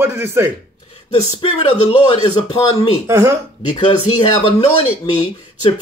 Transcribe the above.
What did it say? The Spirit of the Lord is upon me, because he have anointed me to